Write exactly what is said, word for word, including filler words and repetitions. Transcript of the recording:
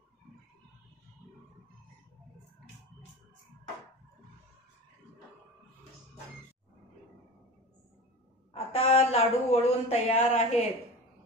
आता लाडू वळून तयार आहेत.